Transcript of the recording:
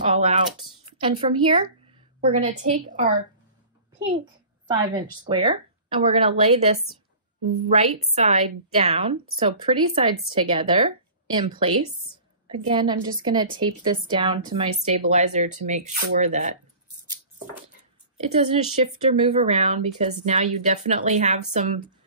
All out. And from here, we're gonna take our pink 5-inch square and we're gonna lay this right side down, so pretty sides together in place. Again, I'm just gonna tape this down to my stabilizer to make sure that it doesn't shift or move around, because now you definitely have some